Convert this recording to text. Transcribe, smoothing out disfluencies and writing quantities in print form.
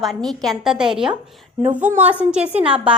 నీకెంత ధైర్యం, నువ్వు మోసం చేసి నా